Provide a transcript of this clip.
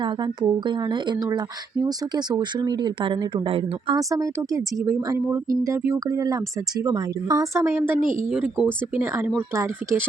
ആകാൻ പോവുകയാണ് എന്നുള്ള ന്യൂസൊക്കെ സോഷ്യൽ മീഡിയയിൽ പരന്നിട്ടുണ്ടായിരുന്നു. ആ സമയത്തൊക്കെ ജീവയും അനുമോളും ഇന്റർവ്യൂകളിലെല്ലാം സജീവമായിരുന്നു. ആ സമയം തന്നെ ഈ ഒരു ഗോസിപ്പിന് അനുമോൾ ക്ലാരിഫിക്കേഷൻ.